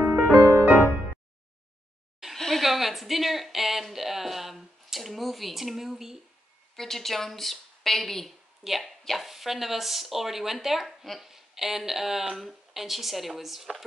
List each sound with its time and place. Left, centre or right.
0.1 s music: right
2.3 s a sound: centre
2.6 s speech: centre
6.8 s a woman's voice: centre